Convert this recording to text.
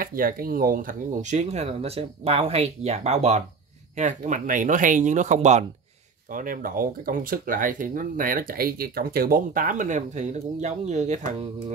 Và cái nguồn thành cái nguồn xuyến ha, là nó sẽ bao hay và bao bền ha. Cái mạch này nó hay nhưng nó không bền. Còn anh em độ cái công suất lại thì nó này nó chạy cộng trừ 48 anh em, thì nó cũng giống như cái thằng.